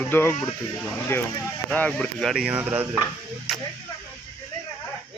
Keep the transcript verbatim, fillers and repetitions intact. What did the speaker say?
ಹೋಗ್ಬಿಡ್ತೀವಿ ಹಂಗೆ ಒಂಥರ ಆಗ್ಬಿಡ್ತೀವಿ ಗಾಡಿ ಏನಾದರೂ ಆದರೆ.